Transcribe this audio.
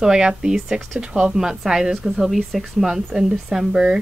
So I got these 6 to 12 month sizes because he'll be 6 months in December.